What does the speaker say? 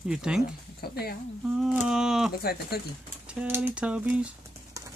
You think? It could be. I don't know. Looks like the cookie. Teletubbies.